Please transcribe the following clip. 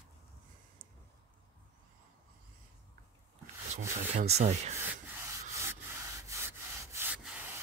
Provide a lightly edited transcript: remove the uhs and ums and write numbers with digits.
That's one thing I can say.